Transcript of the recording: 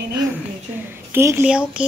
Cake ले आओ, cake.